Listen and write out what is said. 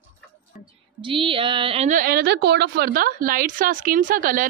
Ji another code of Warda, light सा skin सा colour.